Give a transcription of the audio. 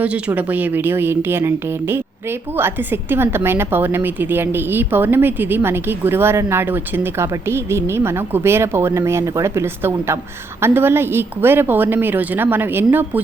రోజు చూడబోయే వీడియో ఏంటి అని అంటే అండి, రేపు అతి శక్తివంతమైన పౌర్ణమి తిథి అండి. ఈ పౌర్ణమి తిథి మనకి గురువారం నాడు వచ్చింది కాబట్టి దీన్ని మనం కుబేర పౌర్ణమి అని కూడా పిలుస్తూ ఉంటాం. అందువల్ల ఈ కుబేర పౌర్ణమి రోజున మనం ఎన్నో